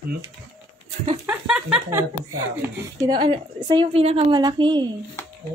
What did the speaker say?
Hmm? Ano kaya ito sa akin? Sa'yo pinakamalaki.